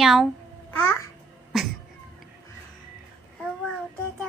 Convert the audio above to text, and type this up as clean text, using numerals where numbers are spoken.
Meow.